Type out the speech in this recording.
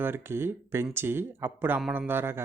వరకు పెంచి అప్పుడు అమ్మడం ద్వారా.